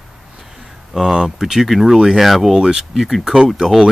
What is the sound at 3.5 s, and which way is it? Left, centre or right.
Speech, centre.